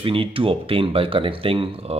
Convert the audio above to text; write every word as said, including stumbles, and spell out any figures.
We need to obtain by connecting uh,